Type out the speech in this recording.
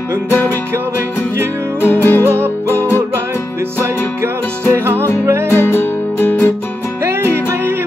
And they'll be calling you up, alright. They say you gotta stay hungry. Hey, baby.